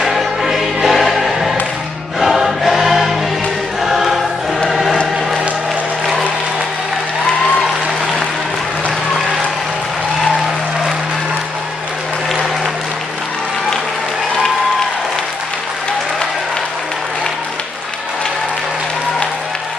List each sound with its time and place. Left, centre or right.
0.8 s choir: centre